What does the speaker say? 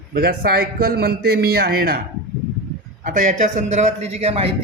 बघा, सायकल म्हणते मी आहे ना. आता याच्या संदर्भातली जी काय माहिती.